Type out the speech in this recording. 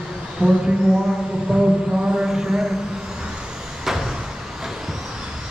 14-1 for both Connor and Shannon.